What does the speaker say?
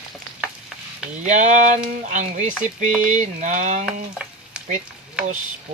Yan ang recipe ng pitos.